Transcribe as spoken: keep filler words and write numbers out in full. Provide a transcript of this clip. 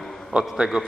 Od tego,